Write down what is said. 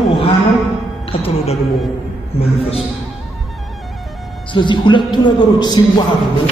ውሃ ነው፣ ቀጥሎ ደግሞ መንፈስ ነው። ስለዚህ ሁለቱ ነገሮች ሲዋሃዱ።